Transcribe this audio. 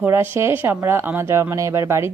ঘোরা শেষ, আমরা মানে এবার বাড়ি।